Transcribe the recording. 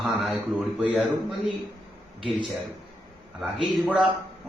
మహానాయకులు ఓడిపోయారు, మళ్ళీ గెలిచారు. అలాగే ఇది కూడా.